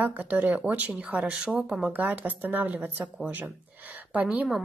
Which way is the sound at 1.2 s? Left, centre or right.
Centre.